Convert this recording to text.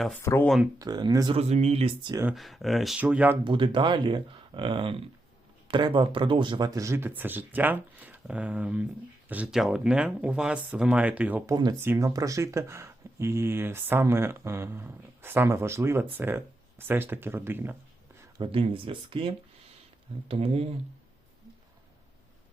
Фронт, незрозумілість, що як буде далі. Треба продовжувати жити це життя. Життя одне у вас, ви маєте його повноцінно прожити. І саме важливе — це все ж таки родина, родинні зв'язки. Тому.